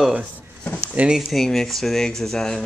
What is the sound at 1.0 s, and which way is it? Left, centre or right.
Speech, right.